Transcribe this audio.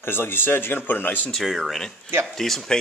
Because like you said, you're going to put a nice interior in it. Yep. Decent paint.